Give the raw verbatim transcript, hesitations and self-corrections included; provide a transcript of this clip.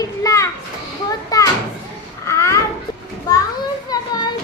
होता. आज बाउन्स.